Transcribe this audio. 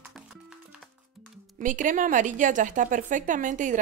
Mi crema amarilla ya está perfectamente hidratada.